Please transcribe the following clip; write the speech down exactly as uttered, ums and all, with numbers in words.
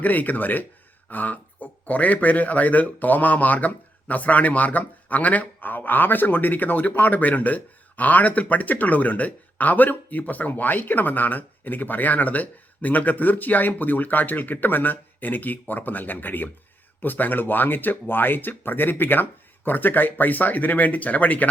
ആഗ്രഹിക്കുന്നവർ കുറേ പേര്, അതായത് തോമാ മാർഗം, നസ്രാണി മാർഗം, അങ്ങനെ ആവേശം കൊണ്ടിരിക്കുന്ന ഒരുപാട് പേരുണ്ട്. ആഴത്തിൽ പഠിച്ചിട്ടുള്ളവരുണ്ട്. അവരും ഈ പുസ്തകം വായിക്കണമെന്നാണ് എനിക്ക് പറയാനുള്ളത്. നിങ്ങൾക്ക് തീർച്ചയായും പുതിയ ഉൾക്കാഴ്ചകൾ കിട്ടുമെന്ന് എനിക്ക് ഉറപ്പ് നൽകാൻ കഴിയും. പുസ്തകങ്ങൾ വാങ്ങിച്ച് വായിച്ച് പ്രചരിപ്പിക്കണം. കുറച്ച് പൈസ ഇതിനു വേണ്ടി ചെലവഴിക്കണം.